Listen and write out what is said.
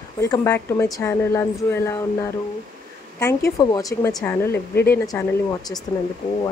Welcome back to my channel. అందరూ ఎలా ఉన్నారు? Thank you for watching my channel. Everyday నా ఛానల్ని వాచ్ చేస్తున్నందుకు.